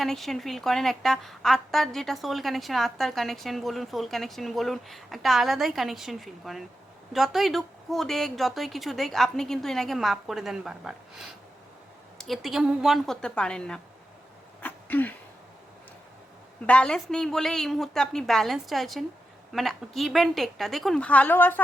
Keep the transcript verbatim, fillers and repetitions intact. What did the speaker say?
Connection feel করেন, একটা আত্মার যেটা সোল কানেকশন, আত্মার কানেকশন বলুন, সোল কানেকশন বলুন, একটা আলাদাই কানেকশন ফিল করেন। যতই দুঃখ দেখ, যতই কিছু দেখ, আপনি কিন্তু এনাকে মাফ করে দেন বারবার, এর থেকে মুভ অন করতে পারেন না। ব্যালেন্স নেই বলে এই মুহূর্তে আপনি ব্যালেন্স চাইছেন, মানে গিভ অ্যান্ড টেকটা। দেখুন, ভালোবাসা।